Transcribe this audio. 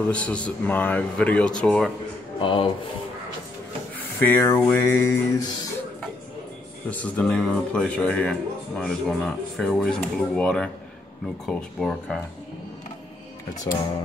This is my video tour of Fairways. This is the name of the place right here. Might as well not. Fairways and Bluewater, New Coast, Boracay. It's a